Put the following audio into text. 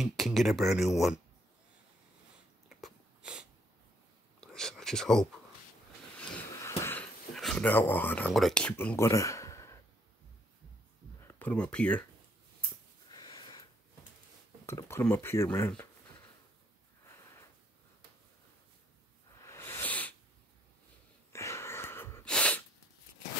Can get a brand new one. I just hope. From now on, I'm gonna put them up here. I'm gonna put them up here, man.